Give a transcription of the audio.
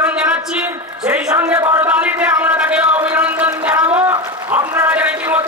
জানাচ্ছি, সেই সঙ্গে করতালিতে আমরা তাকে অভিনন্দন জানাবো। আপনারা যারা ইতিমধ্যে।